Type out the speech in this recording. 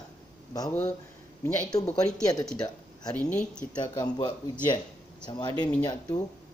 Bahawa minyak itu berkualiti atau tidak. Hari ini kita akan buat ujian sama ada minyak tu.